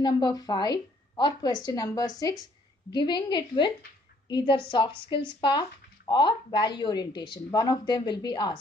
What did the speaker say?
Number 5 or question number 6, giving it with either soft skills part or value orientation. One of them will be asked.